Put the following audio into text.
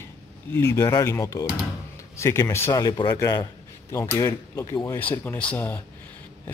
Liberar el motor. Si es que me sale por acá. Tengo que ver lo que voy a hacer con esa.